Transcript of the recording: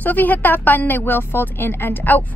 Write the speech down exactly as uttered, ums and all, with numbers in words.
So if you hit that button, they will fold in and out.